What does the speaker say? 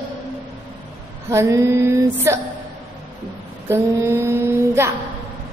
Hans, Ganga.